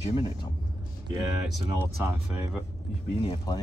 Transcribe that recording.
Gym in it, Tom? Yeah, it's an all-time favourite. You've been here plenty.